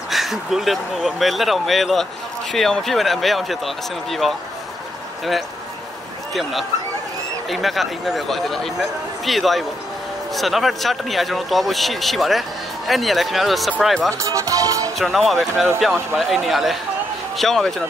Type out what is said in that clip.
Golden မို့မဲလက်တော့မဲတော့ရွှေရောင်မဖြစ်ဘဲနဲ့အမဲရောင်ဖြစ်သွားအဆင်မပြေပါဘူး။ဒါပေမဲ့သိမလားအိမ်မက်ကအိမ်မက်ပဲကွာဒီလားအိမ်မက်ပြည့်သွားပြီပေါ့။ဆိုတော့နောက်ထပ်တခြားတနေရာကျွန်တော်သွားဖို့ရှိပါတယ်။အဲ့နေရာလည်းခင်ဗျားတို့ surprise ပါ။ကျွန်တော်နောက်မှပဲခင်ဗျားတို့ပြအောင်ဖြစ်ပါတယ်။အဲ့နေရာလည်းရောက်မှပဲကျွန်တော်။